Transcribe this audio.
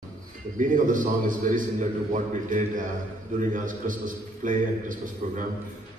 The meaning of the song is very similar to what we did during our Christmas play and Christmas program.